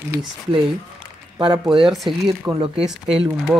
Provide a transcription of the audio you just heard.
Display para poder seguir con lo que es el unboxing.